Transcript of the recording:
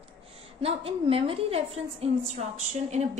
Now in memory reference instruction in a